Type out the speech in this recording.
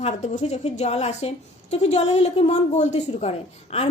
ভাবতে বসে চোখে জল আসে, চোখে জল এলে লোকের মন গলতে শুরু করে। আর।